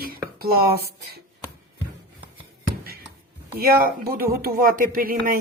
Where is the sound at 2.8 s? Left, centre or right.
Right.